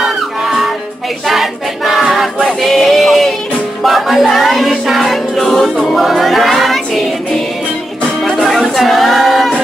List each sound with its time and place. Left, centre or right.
0.0 s music: centre
1.2 s a sound: centre
3.8 s music: centre
6.0 s choir: centre
8.2 s music: centre